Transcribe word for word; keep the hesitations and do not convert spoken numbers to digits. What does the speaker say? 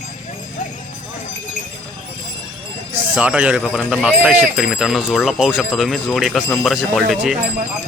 साठ हजार रुपयापर्यंत मागताय शेतकरी मित्रांनो. जोडला पाहू शकता तुम्ही, जोड एकच नंबर अशी क्वालिटीची.